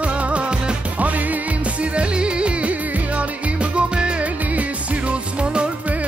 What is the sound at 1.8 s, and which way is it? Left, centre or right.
Music, right.